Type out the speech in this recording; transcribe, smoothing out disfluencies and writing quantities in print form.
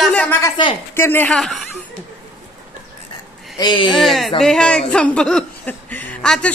আমার কাছে। কে নেহা? এই। নেহা এক্সাম্পল। আচ্ছা।